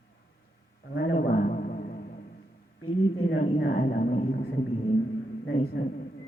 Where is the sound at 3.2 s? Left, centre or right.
Left.